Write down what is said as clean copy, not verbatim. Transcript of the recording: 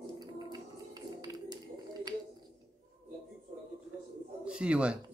Si, ouais.